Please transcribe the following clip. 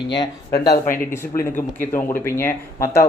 ரெண்டாவது பாயிண்ட், டிசிப்ளினுக்கு முக்கியத்துவம் கொடுப்பீங்க. மற்ற.